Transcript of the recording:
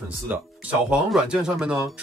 粉丝的。小黄软件上面呢。